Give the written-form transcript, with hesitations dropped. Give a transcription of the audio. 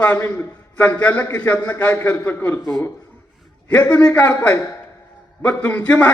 आम्ही संचालक खिशातनं काय खर्च करतो हे तुम्ही काढताय. बरं, तुमची.